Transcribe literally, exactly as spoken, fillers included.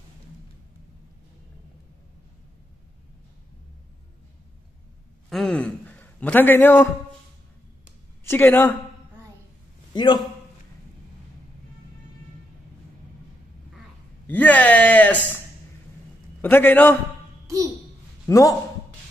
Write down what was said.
ꯎꯝ ꯃꯊꯪ ꯀꯩꯅꯣ? ꯁꯤ ꯀꯩꯅꯣ? ꯏꯔꯣ. Yes. ꯃꯊꯪ ꯀꯩꯅꯣ? T. No.